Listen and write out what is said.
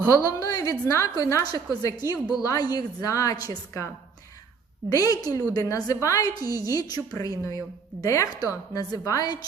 Головною відзнакою наших козаків була їх зачіска. Деякі люди називають її чуприною, дехто називає